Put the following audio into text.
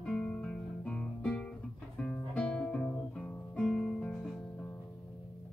(no speech)